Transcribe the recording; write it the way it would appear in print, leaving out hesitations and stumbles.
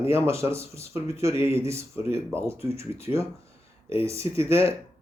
Ya maçları 0-0 bitiyor ya 7-0, 6-3 bitiyor. City'de.